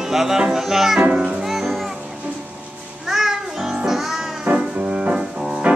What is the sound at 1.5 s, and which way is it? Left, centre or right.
Music, centre.